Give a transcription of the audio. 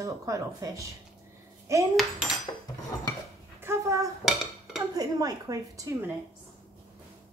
I've got quite a lot of fish. In, cover, and put in the microwave for 2 minutes.